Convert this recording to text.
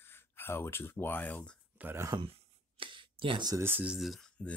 which is wild. But yeah, so this is the